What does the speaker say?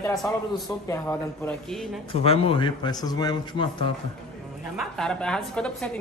Era só a obra do sul que tem rodando por aqui, né? Tu vai morrer, pai. Essas mulheres vão te matar, pai. Já mataram, pai. 50% em